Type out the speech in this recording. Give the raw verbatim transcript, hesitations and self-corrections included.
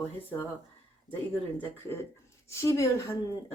해서 이제 이거를 이제 그 십이월 한.